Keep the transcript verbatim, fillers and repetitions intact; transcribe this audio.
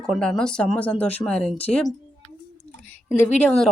கொண்டாடினோம். செம்ம சந்தோஷமாக இருந்துச்சு. இந்த வீடியோ வந்து.